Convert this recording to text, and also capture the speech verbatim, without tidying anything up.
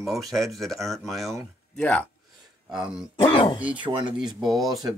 Most heads that aren't my own. Yeah. Um, each one of these bowls have